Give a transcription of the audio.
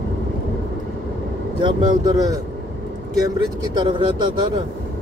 जब मैं उधर कैम्ब्रिज की तरफ रहता था ना,